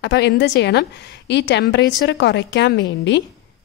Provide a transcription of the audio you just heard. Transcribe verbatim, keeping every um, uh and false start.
അപ്പം എന്ത് ചെയ്യണം? ഈ ടെമ്പറേച്ചർ കുറയ്ക്കാൻ വേണ്ടി.